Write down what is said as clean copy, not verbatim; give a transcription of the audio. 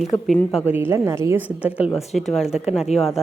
பின்பகுதியில் நிறைய சித்தர்கள் வசிச்சுட்டு வர்றதுக்கு நிறைய ஆதாரம்.